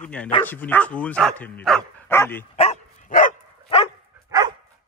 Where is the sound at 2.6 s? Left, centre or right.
Left.